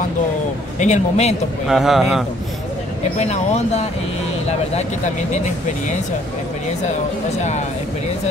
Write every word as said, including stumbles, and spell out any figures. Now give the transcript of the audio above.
Cuando, en el momento, pues. en el Ajá, ajá. momento. Es buena onda y la verdad que también tiene experiencia, experiencia, o sea, experiencia.